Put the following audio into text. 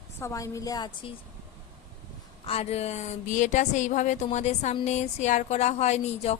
সবাই মিলে আছি। আর বিয়েটা সেইভাবে তোমাদের সামনে শেয়ার করা হয়নি।